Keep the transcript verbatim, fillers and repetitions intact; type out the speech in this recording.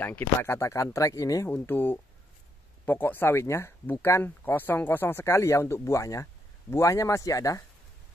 Yang kita katakan trek ini untuk pokok sawitnya bukan kosong-kosong sekali ya untuk buahnya. Buahnya masih ada.